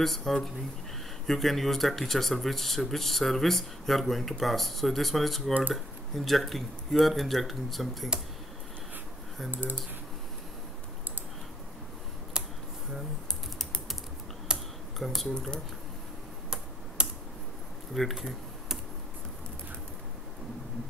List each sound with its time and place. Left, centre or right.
0.0 s speech: centre
9.5 s speech: right
12.4 s a sound: centre
14.5 s computer keyboard: centre
15.0 s speech: centre
15.3 s speech: centre
17.0 s computer keyboard: centre
17.9 s computer keyboard: centre